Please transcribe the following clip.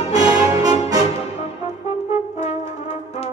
(no speech)